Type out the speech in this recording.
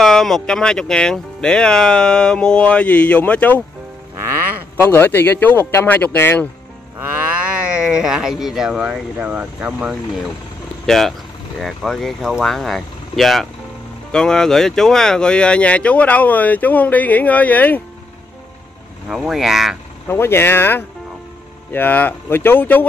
120 ngàn để mua gì dùng á chú? Hả? Con gửi tiền cho chú 120 ngàn. Ai gì đâu, cảm ơn nhiều. Dạ. Dạ, có giấy số bán rồi. Dạ. Con gửi cho chú ha. Rồi nhà chú ở đâu mà chú không đi nghỉ ngơi vậy? Không có nhà. Không có nhà hả? Dạ. Rồi chú.